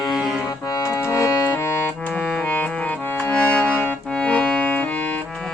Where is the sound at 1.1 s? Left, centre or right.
Left.